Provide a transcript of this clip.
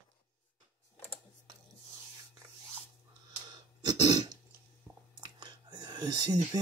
I seen the.